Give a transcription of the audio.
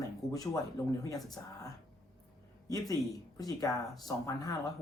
แหน่งครูผู้ช่วยโรงเรียนวิทยาศึกษา 24 พฤศจิกา